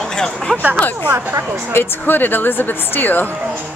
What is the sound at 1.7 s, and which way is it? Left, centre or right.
Speech, left.